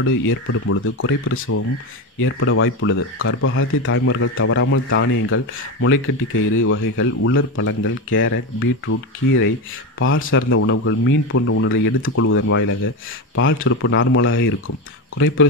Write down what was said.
ஏற்படும் பொழுது குறைப்பிரசவம் ஏற்பட வாய்ப்புள்ளது. கர்ப்பகாலத்தில் தாய்மார்கள் தவறாமல் தானியங்கள், முளைக்கட்டி கயிறு வகைகள், உலர் பழங்கள், கேரட், பீட்ரூட், கீரை, பால் சார்ந்த உணவுகள், மீன் போன்ற உணவுகளை எடுத்துக்கொள்வதன் வாயிலாக பால் சுரப்பு நார்மலாக இருக்கும். குறைப்பிரசவ.